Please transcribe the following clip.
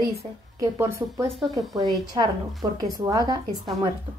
Dice que por supuesto que puede echarlo porque su aga está muerto.